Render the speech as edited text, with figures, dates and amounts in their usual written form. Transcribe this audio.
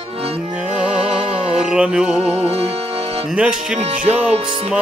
Neramioj, neškim džiaugsmą.